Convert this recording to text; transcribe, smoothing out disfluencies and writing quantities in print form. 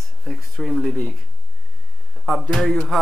Extremely big. Up there you